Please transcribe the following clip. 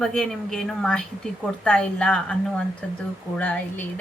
ಬಗ್ಗೆ ನಿಮಗೇನು ಮಾಹಿತಿ ಕೊಡ್ತಾ ಇಲ್ಲ ಅನ್ನುವಂಥದ್ದು ಕೂಡ ಇಲ್ಲಿ ಇದೆ.